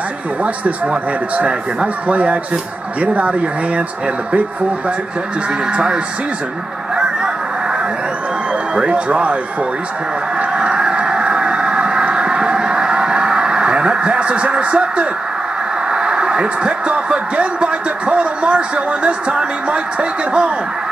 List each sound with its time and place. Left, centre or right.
2.0 s speech: right
5.7 s speech: right
7.0 s vehicle: centre
8.7 s speech: right
10.5 s fowl: right
11.1 s a sound: centre
15.9 s speech: centre